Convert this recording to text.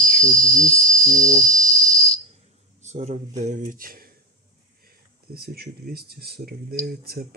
1249. 1249 це.